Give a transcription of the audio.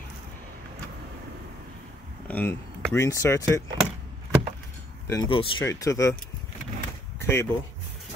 And reinsert it, then go straight to the cable.